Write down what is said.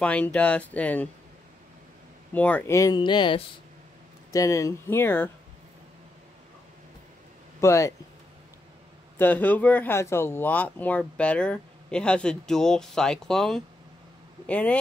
Fine dust and more in this than in here. But the Hoover has a lot more better. It has a dual cyclone in it.